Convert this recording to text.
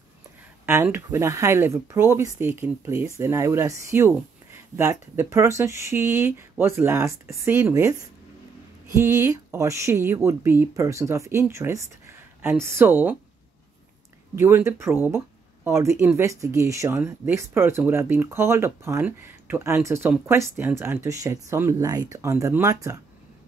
And when a high-level probe is taking place, then I would assume that the person she was last seen with, he or she would be persons of interest. And so, during the probe or the investigation, this person would have been called upon to answer some questions and to shed some light on the matter.